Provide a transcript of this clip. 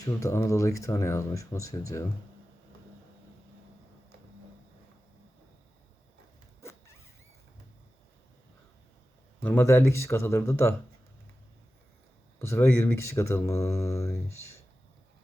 Şurada Anadolu iki tane yazmış. Bunu sileceğim. Normalde 50 kişi katılırdı da bu sefer 20 kişi katılmış.